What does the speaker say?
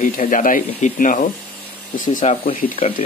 Heat है, ज़्यादा heat ना हो, उस हिसाब को हीट करते।